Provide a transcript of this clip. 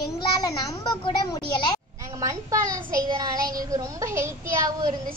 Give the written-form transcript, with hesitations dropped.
எங்களால நம்ப கூட முடியல. நாங்கள் மண்பானை செய்தனால எங்களுக்கு ரொம்ப ஹெல்த்தியாகவும் இருந்துச்சு.